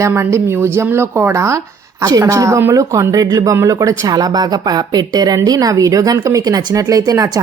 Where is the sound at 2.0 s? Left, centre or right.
Right.